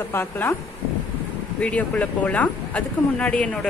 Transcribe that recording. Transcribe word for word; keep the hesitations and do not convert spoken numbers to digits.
பார்க்கலாம், வீடியோக்குள்ளே போகலாம். அதுக்கு முன்னாடி என்னோட